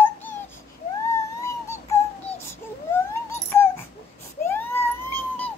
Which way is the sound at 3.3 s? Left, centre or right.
Centre.